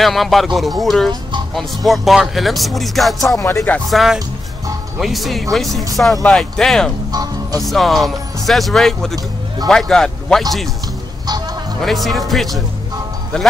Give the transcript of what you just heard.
I'm about to go to Hooters on the sport bar, and let me see what these guys talking about. They got signs. When you see signs like, damn, Cesare with the white God, the white Jesus. When they see this picture, the